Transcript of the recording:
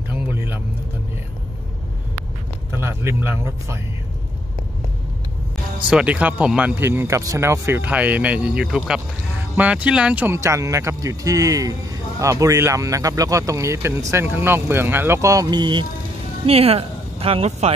ทั้งบุรีรัมย์นะตอนนี้ ตลาดริมรางรถไฟ สวัสดีครับผมมันพินกับ Channel ฟิลไทยใน YouTube ครับ มาที่ร้านชมจันทร์นะครับอยู่ที่ บุรีรัมย์นะครับ แล้วก็ตรงนี้เป็นเส้นข้างนอกเมืองฮะแล้วก็มี นี่ฮะทางรถไฟ